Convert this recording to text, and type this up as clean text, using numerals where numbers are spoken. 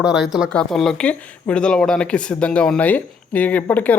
రైతుల ఖాతాల్లోకి విడుదలవ్వడానికి సిద్ధంగా ఉన్నాయి. ఇప్పటికే.